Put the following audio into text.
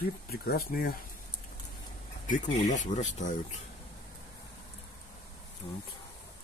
И прекрасные тыквы у нас вырастают. Вот.